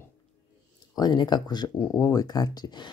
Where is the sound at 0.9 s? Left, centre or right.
Left.